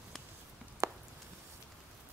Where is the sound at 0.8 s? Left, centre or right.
Right.